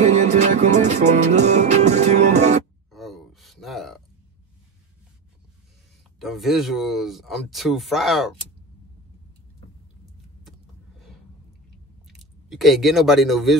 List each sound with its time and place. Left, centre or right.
0.0 s music: right
2.9 s a sound: centre
6.1 s speech: centre
12.1 s speech: centre